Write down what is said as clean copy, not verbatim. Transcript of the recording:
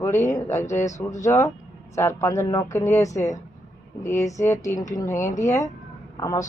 পড়ি তারপরে সূর্য 4-5 জন লোককে নিয়ে এসে টিন ফিন ভেঙে দিয়ে আমার।